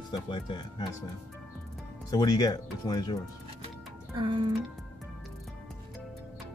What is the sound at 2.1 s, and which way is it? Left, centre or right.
Speech, centre.